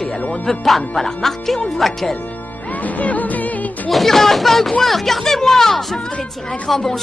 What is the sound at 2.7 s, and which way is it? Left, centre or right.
Speech, left.